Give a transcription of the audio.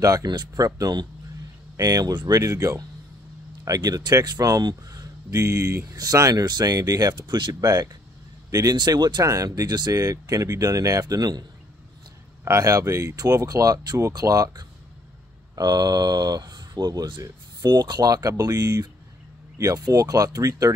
Documents, prepped them, and was ready to go. I get a text from the signer saying they have to push it back. They didn't say what time. They just said, can it be done in the afternoon? I have a 12 o'clock, 2 o'clock, what was it? 4 o'clock, I believe. Yeah, 4 o'clock, 3:30.